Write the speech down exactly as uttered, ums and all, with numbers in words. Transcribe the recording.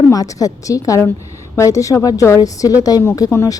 মাছ খাচ্ছি, কারণ বাড়িতে সবার জ্বর এসেছিলো, তাই মুখে কোনো।